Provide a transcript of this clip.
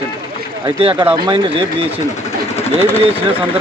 అయితే అక్కడ అమ్మాయిని రేపు చేసింది. రేపు చేసిన సందర్భంగా.